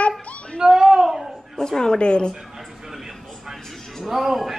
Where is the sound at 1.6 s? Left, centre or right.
Left.